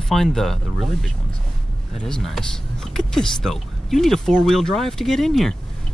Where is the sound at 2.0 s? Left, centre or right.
Centre.